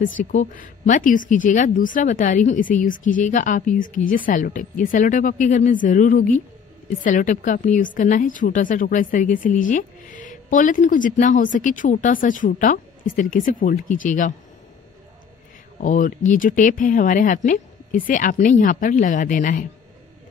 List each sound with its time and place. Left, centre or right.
0.2 s a woman's voice: left
15.8 s a woman's voice: left